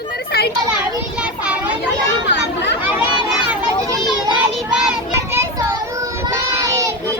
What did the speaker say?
लावीला सारंगी. अरे.